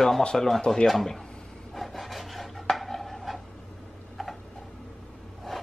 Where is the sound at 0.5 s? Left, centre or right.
Centre.